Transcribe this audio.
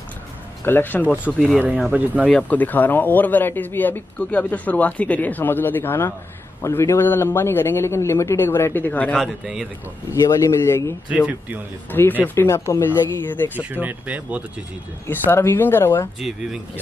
Collection बहुत superior है यहाँ पर, जितना भी आपको दिखा रहा हूँ। और वैरायटीज भी है अभी, क्योंकि अभी तो शुरुआत ही करी है, समझ लो दिखाना, और वीडियो को ज़्यादा लंबा नहीं करेंगे, लेकिन लिमिटेड एक वैरायटी दिखा रहे हैं। दिखा देते हैं। ये देखो, ये वाली मिल जाएगी 350 ओनली, 350 में आपको मिल जाएगी। ये देख सकते हो, नेट पे बहुत अच्छी चीज है। ये सारा वीविंग करा हुआ है। जी, वीविंग किया।